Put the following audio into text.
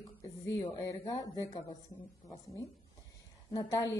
2 έργα, 10 βαθμοί. Νατάλια.